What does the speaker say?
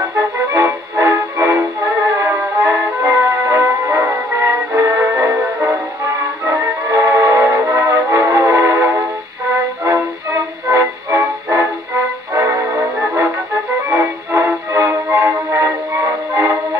(no speech)